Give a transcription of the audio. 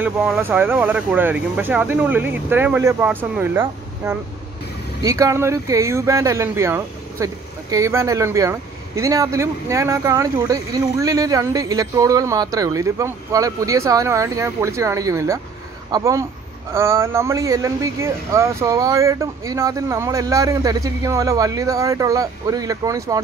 പോകാനുള്ള സാധ്യത വളരെ കൂടുതലായിരിക്കും. പക്ഷേ അതിനുള്ളിൽ ഇത്രയും വലിയ പാർട്സ് ഒന്നുമില്ല. ഞാൻ ഈ കാണുന്ന ഒരു KU band LNB ആണ്, set K band LNB ആണ്. ഇതിനകത്തിലും ഞാൻ ആ കാണിച്ചു കൂട്ട് ഇതിനുള്ളിൽ രണ്ട് ഇലക്ട്രോഡുകൾ മാത്രമേ ഉള്ളൂ. ഇതിപ്പം വളരെ പുതിയ സാധനമായിട്ട് ഞാൻ പൊളിച്ച് കാണിക്കുന്നില്ല. അപ്പം നമ്മൾ ഈ LNBക്ക് സ്വാഭാവികമായിട്ടും ഇതിനകത്തിൽ നമ്മളെല്ലാവരും ധരിച്ചിരിക്കുന്ന പോലെ വലുതായിട്ടുള്ള ഒരു ഇലക്ട്രോണിക്സ് പാർട്സ്.